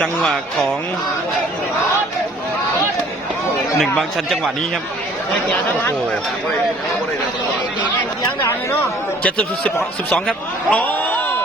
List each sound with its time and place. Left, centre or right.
0.0 s speech: centre
3.8 s speech: centre
9.2 s speech: centre